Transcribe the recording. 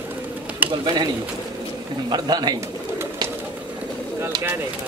شغل بݨے نہیں، مردا نہیں۔ کل کیا نہیں۔